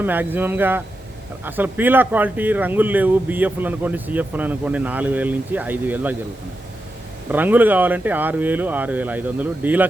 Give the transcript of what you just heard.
మ్యాక్సిమంగా అసలు పీలా క్వాలిటీ రంగులు లేవు. బిఎఫ్లు అనుకోండి, సిఎఫ్లు అనుకోండి, 4000 నుంచి 5000 దాకా జరుగుతున్నాయి. రంగులు కావాలంటే 6000, 6500. డీలక్స్.